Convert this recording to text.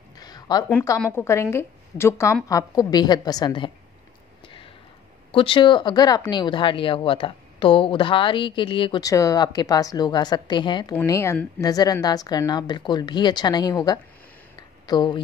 और उन कामों को करेंगे जो काम आपको बेहद पसंद है। कुछ अगर आपने उधार लिया हुआ था तो उधारी के लिए कुछ आपके पास लोग आ सकते हैं, तो उन्हें नज़रअंदाज करना बिल्कुल भी अच्छा नहीं होगा। तो।